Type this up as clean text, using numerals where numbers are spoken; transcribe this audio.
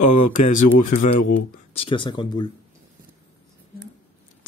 Oh, 15 euros, fé 20 euros. Tiké à 50 boules.